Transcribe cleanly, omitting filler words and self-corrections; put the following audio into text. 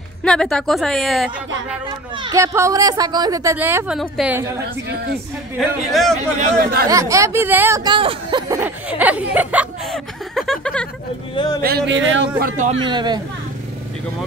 No, esta cosa es... Qué pobreza con este teléfono usted. Es video, cabrón. El video cortó, mi bebé.